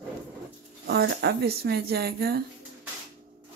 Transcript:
और अब इसमें जाएगा।